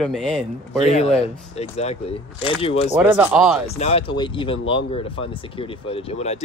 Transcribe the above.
Inn where he lives. Exactly. Andrew was. What are the odds? Now I have to wait even longer to find the security footage, and when I do.